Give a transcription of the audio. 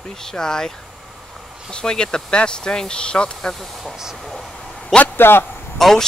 Be shy. Just want to get the best dang shot ever possible. What the? Oh.